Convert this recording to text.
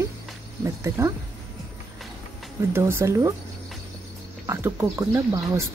మెత్తగా దోశలు అతుక్కోకుండా బాగా వస్తాయి.